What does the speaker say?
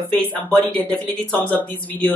Face and body, then definitely thumbs up this video.